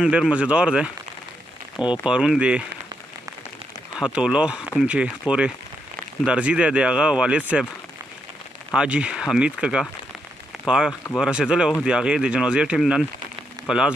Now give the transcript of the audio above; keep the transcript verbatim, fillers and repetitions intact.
ډېر مزیدار دی. او پرون د حتوله کوم چې پورې درزي دی، د هغه والد صاحب حاجي حمید کاکا پاک رسېدلی و، د هغې د جنازې ټیم نن په لاس.